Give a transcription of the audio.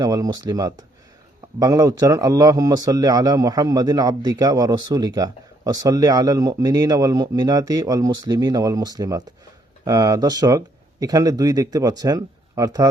ওয়াল মুসলিমাত। বাংলা উচ্চারণ: আল্লাহুম্মা সাল্লি আলা মুহাম্মাদিন আবদিকা ওয়া রসুলিকা ওয়া সাল্লি আলাল মুমিনিনা ওয়াল মুমিনাতি ওয়াল মুসলিমিনা ওয়াল মুসলিমাত। দর্শক, এখানে দুই দেখতে পাচ্ছেন, অর্থাৎ।